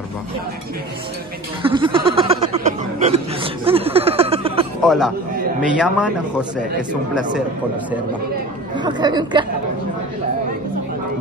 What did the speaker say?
Hola, me llaman José, es un placer conocerla. Non ho capito un cazzo.